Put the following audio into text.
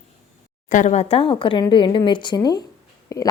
తర్వాత ఒక 2 ఎండుమిర్చిని.